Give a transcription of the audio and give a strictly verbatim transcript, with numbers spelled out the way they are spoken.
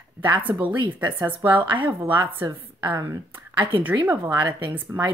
That's a belief that says, well, I have lots of, um, I can dream of a lot of things, but my